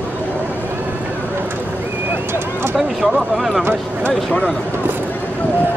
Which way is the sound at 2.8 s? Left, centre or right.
Centre.